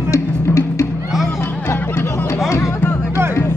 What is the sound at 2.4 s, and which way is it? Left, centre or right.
Music, left.